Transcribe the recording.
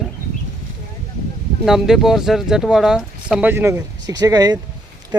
Namdev Pawar sir, Jatwada, Sambhajinagar, शिक्षक आहेत. तर.